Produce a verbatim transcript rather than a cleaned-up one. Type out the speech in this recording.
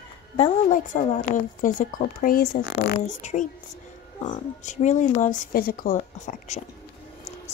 Bella likes a lot of physical praise as well as treats. Um, she really loves physical affection.